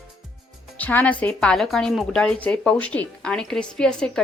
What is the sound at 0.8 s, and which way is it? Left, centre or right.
Speech, centre.